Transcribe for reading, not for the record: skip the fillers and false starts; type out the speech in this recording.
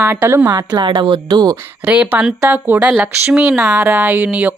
మాటలు మాట్లాడవద్దు. రేపంతా కూడా లక్ష్మీనారాయణుని యొక్క.